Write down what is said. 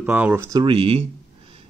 Power of 3.